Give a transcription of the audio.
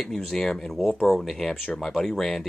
Museum in Wolfeboro, New Hampshire. My buddy Randy.